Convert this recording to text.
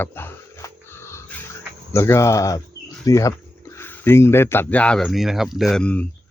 แล้วก็นี่ครับ ยิ่งได้ตัดหญ้าแบบนี้นะครับ เดิน